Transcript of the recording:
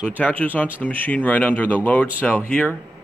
So it attaches onto the machine right under the load cell here.